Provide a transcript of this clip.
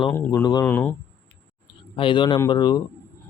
గుండుగొలను. 5వ నెంబరు.